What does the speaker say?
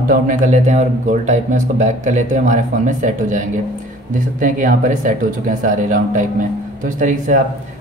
Type में कर लेते हैं और गोल टाइप में इसको बैक कर लेते हैं, हमारे फ़ोन में सेट हो जाएंगे। देख सकते हैं कि यहाँ पर सेट हो चुके हैं सारे राउंड टाइप में। तो इस तरीके से आप।